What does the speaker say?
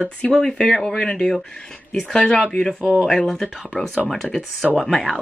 Let's see what we figure out what we're gonna do. These colors are all beautiful. I love the top row so much. Like, it's so up my alley.